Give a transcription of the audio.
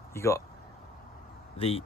You got the